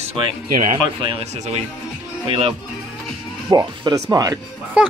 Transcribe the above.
Sweet. Yeah, man. Hopefully, unless there's a wee little... What? Bit of smoke? Wow. Fuck.